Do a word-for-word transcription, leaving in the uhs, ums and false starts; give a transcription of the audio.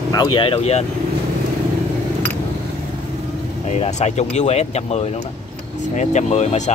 Bảo vệ đầu dên. Này là xài chung với quê ét một trăm mười luôn đó. ét một trăm mười mà xài.